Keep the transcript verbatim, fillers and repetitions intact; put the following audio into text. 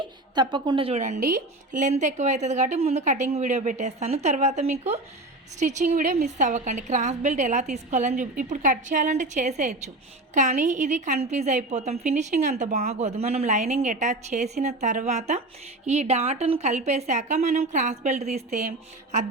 తప్పకుండా చూడండి. లెంత్ ఎక్కువ అవుతుంది కాబట్టి ముందు కటింగ్ వీడియో పెట్టేస్తాను, తర్వాత మీకు stitching video miss అవ్వకండి. క్రాస్ బెల్ట్ ఎలా తీసుకోవాలని చూ ఇప్పుడు కట్ చేయాలంటే చేసేయచ్చు, కానీ ఇది కన్ఫ్యూజ్ అయిపోతాం, ఫినిషింగ్ అంత బాగోదు. మనం లైనింగ్ అటాచ్ చేసిన తర్వాత ఈ డాట్ను కలిపేశాక మనం క్రాస్ బెల్ట్ తీస్తే.